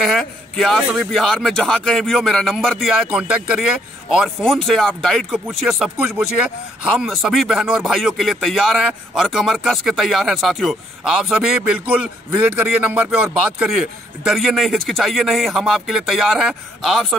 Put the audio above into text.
हैं कि आप सभी बिहार में जहां कहीं भी हो, मेरा नंबर दिया है, कांटेक्ट करिए और फोन से आप डाइट को पूछिए, सब कुछ पूछिए। हम सभी बहनों और भाइयों के लिए तैयार हैं और कमर कस के तैयार हैं। साथियों, आप सभी बिल्कुल विजिट करिए नंबर पे और बात करिए, डरिए नहीं, हिचकिचाइए नहीं, हम आपके लिए तैयार हैं। आप सभी।